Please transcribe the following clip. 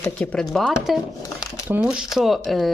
Таки придбати, тому що.